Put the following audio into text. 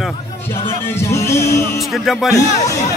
Cikin damba ne.